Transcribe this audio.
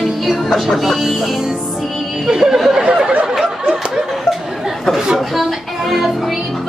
Usually in C. How come everybody